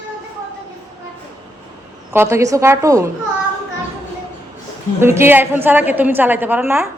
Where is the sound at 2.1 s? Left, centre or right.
Centre.